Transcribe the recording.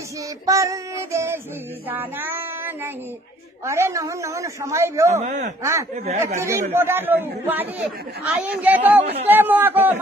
परदेशी जाना नहीं। अरे नहुन नहुन समय भयो। क्रीम पाउडर वाली आएंगे तो उसके मुँह को।